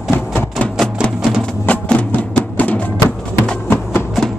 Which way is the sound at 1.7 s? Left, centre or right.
Left.